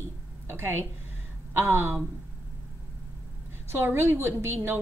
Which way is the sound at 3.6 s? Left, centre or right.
Right.